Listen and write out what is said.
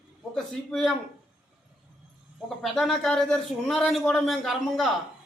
ఒక సిపిఎం ఒక ప్రధాన కార్యదర్శి ఉన్నారని కూడా మేము గర్వంగా.